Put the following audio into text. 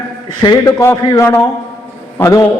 Shade coffee വേണോ അതോ?